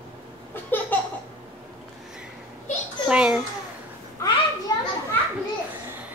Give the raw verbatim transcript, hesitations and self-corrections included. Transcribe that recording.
Playing. I.